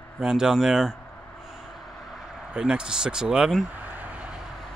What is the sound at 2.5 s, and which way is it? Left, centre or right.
Speech, centre.